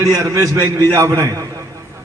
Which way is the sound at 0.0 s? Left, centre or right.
Right.